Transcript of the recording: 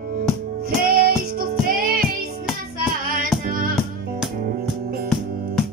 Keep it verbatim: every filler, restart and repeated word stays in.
Face to face na sana.